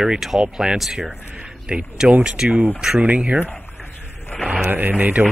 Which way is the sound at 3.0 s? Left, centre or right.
Right.